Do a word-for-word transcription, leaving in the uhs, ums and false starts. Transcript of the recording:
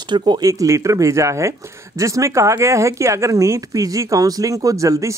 को एक लेटर भेजा है, जिसमें कहा गया है कि अगर NEET PG counselling को जल्दी।